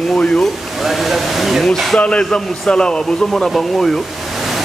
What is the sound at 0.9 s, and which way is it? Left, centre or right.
Speech, centre.